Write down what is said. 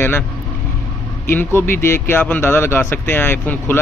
है ना, इनको भी देख के आप अंदाज़ा लगा सकते हैं आईफोन खुला।